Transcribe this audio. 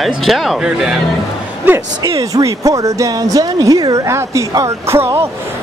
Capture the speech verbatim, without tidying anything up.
Guys, ciao. Here, Dan. This is reporter Dan Zen here at the Art Crawl.